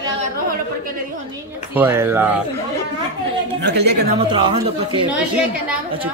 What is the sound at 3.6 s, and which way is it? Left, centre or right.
Speech, right.